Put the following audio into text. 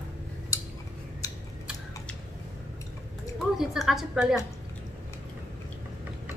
Ô, thì sao cá chấp rồi liền.